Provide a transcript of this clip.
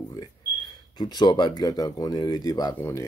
Ouvè. Tout sa w pa t gentan konnen, rete pa konnen.